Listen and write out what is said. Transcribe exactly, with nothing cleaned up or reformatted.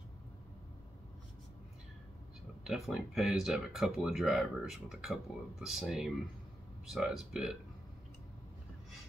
So it definitely pays to have a couple of drivers with a couple of the same size bit.